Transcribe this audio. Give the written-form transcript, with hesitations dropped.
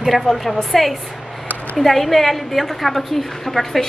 Gravando pra vocês. E daí, né, ali dentro acaba que a porta fechada.